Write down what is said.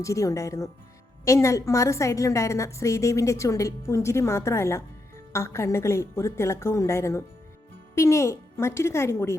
പുഞ്ചിരി ഉണ്ടായിരുന്നു. എന്നാൽ മറു സൈഡിലുണ്ടായിരുന്ന ശ്രീദേവിന്റെ ചുണ്ടിൽ പുഞ്ചിരി മാത്രമല്ല, ആ കണ്ണുകളിൽ ഒരു തിളക്കവും ഉണ്ടായിരുന്നു. പിന്നെ മറ്റൊരു കാര്യം കൂടി.